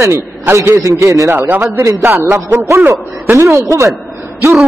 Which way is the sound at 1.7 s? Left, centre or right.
Right.